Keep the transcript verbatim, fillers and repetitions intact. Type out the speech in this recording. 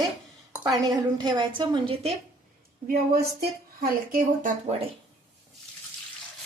पाणी घालून ठेवायचं, म्हणजे ते व्यवस्थित हलके होतात वडे.